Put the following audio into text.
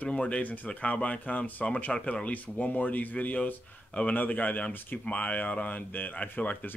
3 more days until the combine comes, so I'm going to try to put at least one more of these videos of another guy that I'm just keeping my eye out on that I feel like there's